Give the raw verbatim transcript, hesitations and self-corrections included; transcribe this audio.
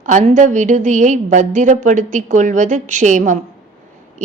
அந்த விடுதியைப் பத்திரப்படுத்திக் கொள்வது க்ஷேமம்.